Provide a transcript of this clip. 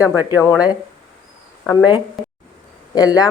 പറ്റുമോ മോളെ? അമ്മേ, എല്ലാം.